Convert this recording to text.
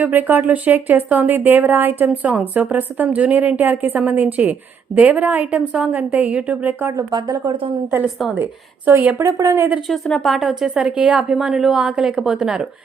రికార్డులు షేక్ చేస్తోంది Devara item song. So ప్రస్తుతం జూనియర్ ఎన్టీఆర్ కి సంబంధించి దేవరా ఐటమ్ సాంగ్ అంటే యూట్యూబ్ రికార్డులు బద్దలు కొడుతోందని తెలుస్తోంది. సో ఎప్పుడెప్పుడని ఎదురు చూస్తున్న పాట వచ్చేసరికి అభిమానులు ఆగలేకపోతున్నారు.